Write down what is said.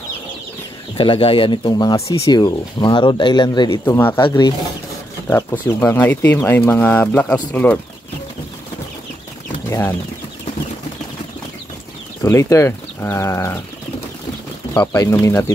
Kalagayan nitong mga sisiw. Mga Rhode Island Red ito mga kaagri. Tapos yung mga itim ay mga Black Australorp. Yan. So later, papainumin natin.